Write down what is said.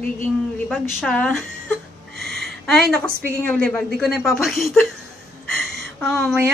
Magiging libag siya. Ay, naku, speaking of libag, di ko na ipapakita. Oh, mamaya.